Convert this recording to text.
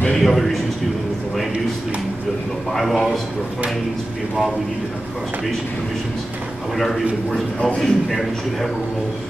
Many other issues dealing with the land use, the bylaws where planning needs to be involved. We need to have conservation commissions. I would argue that boards of health can and should have a role.